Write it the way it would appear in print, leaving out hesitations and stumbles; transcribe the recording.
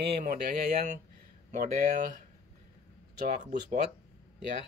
Ini modelnya yang model coak buspot ya.